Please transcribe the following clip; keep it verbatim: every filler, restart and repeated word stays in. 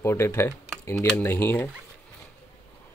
Imported है, Indian नहीं है।